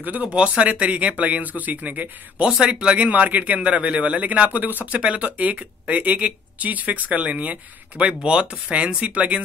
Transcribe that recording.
देखो बहुत सारे तरीके हैं प्लगइन्स को सीखने के, बहुत सारी प्लगइन मार्केट के अंदर अवेलेबल है, लेकिन आपको देखो सबसे पहले तो एक चीज फिक्स कर लेनी है कि भाई बहुत फैंसी प्लगइन्स।